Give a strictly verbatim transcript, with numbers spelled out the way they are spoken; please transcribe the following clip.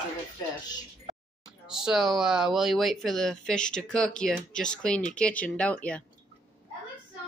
For the fish. So, uh, while you wait for the fish to cook, you just clean your kitchen, don't you?